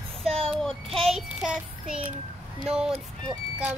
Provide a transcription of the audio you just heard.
So we're taste testing Nolan's gummy.